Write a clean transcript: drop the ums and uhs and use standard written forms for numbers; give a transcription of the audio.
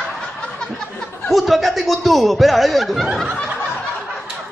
Justo acá tengo un tubo, esperá, ahí vengo.